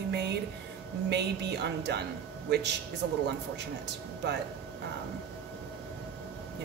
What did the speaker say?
Made may be undone, which is a little unfortunate, but you